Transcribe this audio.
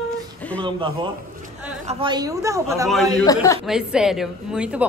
Como é o nome da avó? A vó Hilda, a roupa da vó Hilda. Mas sério, muito bom.